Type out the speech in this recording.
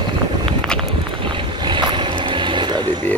Gade byen.